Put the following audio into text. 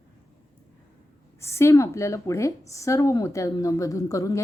Same आपल्याला पुढे सर्व मोत्यांमधून करून घ्यायचं.